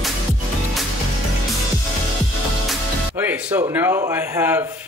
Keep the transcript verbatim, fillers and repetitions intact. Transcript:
Okay, so now I have